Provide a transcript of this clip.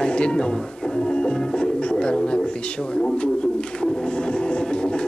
I did know him, but I'll never be sure.